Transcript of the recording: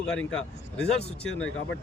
గారు ఇంకా రిజల్ట్స్ వచ్చే ఉన్నాయి కాబట్టి.